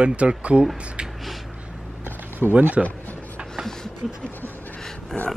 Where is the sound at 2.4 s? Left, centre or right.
Right.